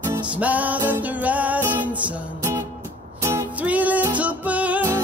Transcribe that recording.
smiled at the rising sun. Three little birds.